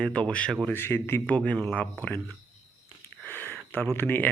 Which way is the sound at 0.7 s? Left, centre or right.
Left.